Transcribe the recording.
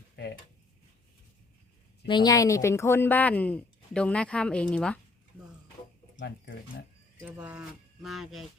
8 แม่ใหญ่นี่เป็นคนบ้านดงนาคำเองนี่บ่ บ่ บ้านเกิดนะ จะว่ามาได้